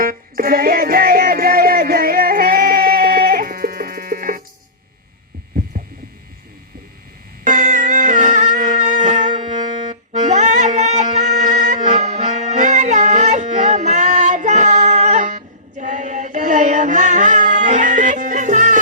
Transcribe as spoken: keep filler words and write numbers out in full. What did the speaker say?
जय जय जय जय हे. गर्जा महाराष्ट्र माझा, जय जय महाराष्ट्र.